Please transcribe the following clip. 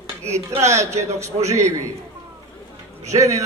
I trajaće dok smo živi. Ženi.